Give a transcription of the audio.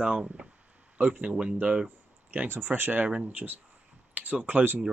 Down, opening a window, getting some fresh air in, just sort of closing your